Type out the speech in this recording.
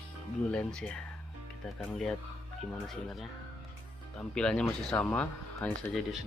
Blue lens ya. Kita akan lihat gimana sinarnya. Tampilannya masih sama, hanya saja dia.